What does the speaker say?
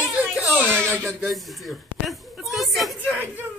Oh, I got to go too. Let's go.